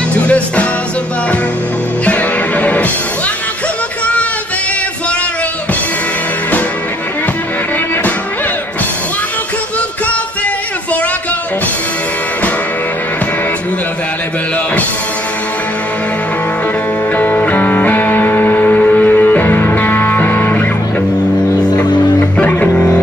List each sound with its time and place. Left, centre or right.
0.1 s music: centre
2.0 s music: centre
17.1 s music: left
22.4 s music: left